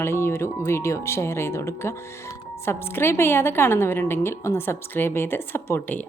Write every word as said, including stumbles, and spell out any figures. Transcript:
ഈ ഒരു video share ചെയ്ത് കൊടുക്കുക. സബ്സ്ക്രൈബ് ചെയ്യാതെ കാണുന്നവരുണ്ടെങ്കിൽ ഒന്ന് സബ്സ്ക്രൈബ് ചെയ്ത് സപ്പോർട്ട് ചെയ്യുക.